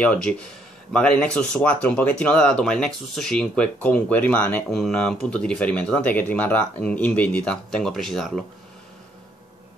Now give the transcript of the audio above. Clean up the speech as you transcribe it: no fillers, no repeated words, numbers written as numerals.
Oggi magari il Nexus 4 è un pochettino datato, ma il Nexus 5 comunque rimane un punto di riferimento, tant'è che rimarrà in vendita, tengo a precisarlo.